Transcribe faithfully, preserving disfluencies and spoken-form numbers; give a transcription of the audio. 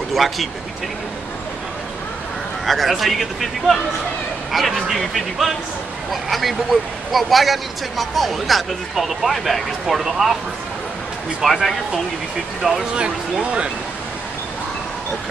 Do I keep it? We take it. I got. That's how you get the fifty bucks. We can't just give you fifty bucks. Well, I mean, but what, what, why y'all need to take my phone? It's not because it's called a buyback. It's part of the offer. We buy back your phone, give you fifty dollars towards the new One. purchase. Okay.